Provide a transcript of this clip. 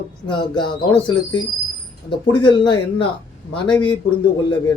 கவனம் செலுத்தி அந்த புரிதல்னா என்ன, மனைவியை புரிந்து கொள்ள வேண்டும்.